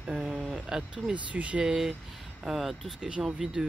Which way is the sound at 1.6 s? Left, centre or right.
Centre.